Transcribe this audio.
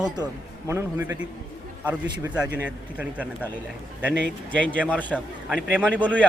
होतं म्हणून होमिओपॅथिक आरोग्य शिबिरचं आयोजन या ठिकाणी करण्यात आलेलं आहे. धन्यवाद. जय हिंद, जय महाराष्ट्र आणि प्रेमाने बोलूया.